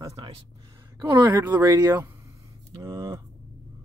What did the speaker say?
That's nice. Going right here to the radio.